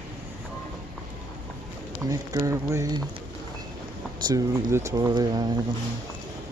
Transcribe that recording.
Make our way to the toy aisle.